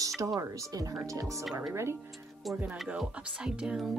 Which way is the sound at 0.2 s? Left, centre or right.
Right.